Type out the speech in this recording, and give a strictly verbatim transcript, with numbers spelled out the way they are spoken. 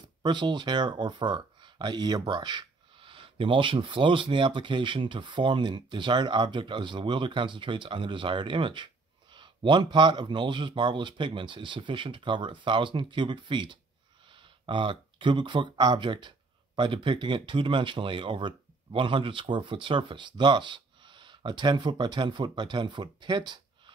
Bristles, hair, or fur, that is a brush. The emulsion flows from the application to form the desired object as the wielder concentrates on the desired image. One pot of Nolzur's Marvelous Pigments is sufficient to cover a thousand cubic feet, uh, cubic foot object by depicting it two-dimensionally over one hundred square foot surface. Thus, a ten foot by ten foot by ten foot pit